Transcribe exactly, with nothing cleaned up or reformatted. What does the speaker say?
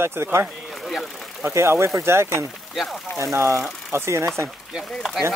Back to the car? Yeah. Okay, I'll wait for Jack and Yeah. and uh, I'll see you next time. Yeah. Yeah.